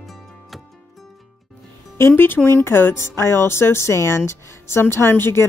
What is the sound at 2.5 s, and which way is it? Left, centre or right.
Speech, left.